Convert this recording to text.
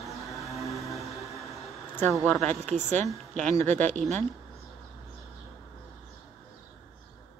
حتى هو 4 الكيسان العنبه دائما.